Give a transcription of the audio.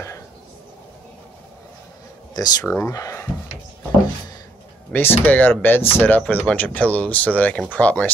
This room. Basically, I got a bed set up with a bunch of pillows so that I can prop my